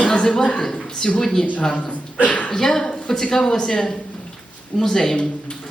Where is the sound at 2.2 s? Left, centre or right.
Left.